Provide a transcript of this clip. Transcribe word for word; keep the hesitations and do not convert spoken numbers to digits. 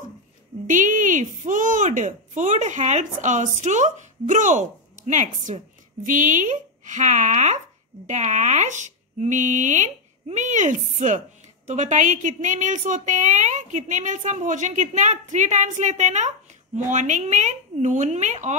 D, food. Food helps us to grow. Next, we have dash main meals. तो बताइए कितने meals होते हैं, कितने मील्स हम भोजन कितना थ्री टाइम्स लेते हैं ना, मॉर्निंग में, नून में और।